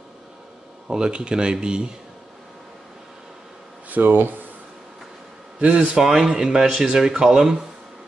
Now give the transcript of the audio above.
How lucky can I be? So this is fine, it matches every column.